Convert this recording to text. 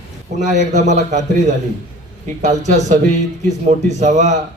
पुन्हा एकदा मला खात्री झाली की कालच्या सभे इतकीच मोठी सभा.